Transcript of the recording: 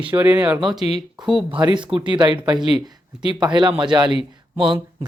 ईश्वरी आणि अर्णवची खूप भारी स्कूटी राईड पाहिली, ती पाहायला मजा आली. मग.